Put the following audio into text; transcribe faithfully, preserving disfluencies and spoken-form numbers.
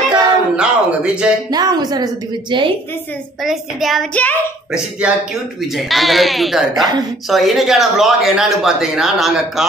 நான் உங்க விஜய். நான் உங்க Saraswati Vijay. This is Prasithya Vijay. Prasithya cute Vijay, அந்த அளவுக்கு கியூட்டா இருக்கா. ஸோ இன்னைக்கான vlog என்னன்னு பார்த்தீங்கன்னா, நாங்க.